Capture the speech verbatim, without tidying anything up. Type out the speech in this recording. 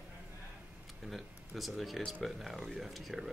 In it, this other case, but now we have to care about.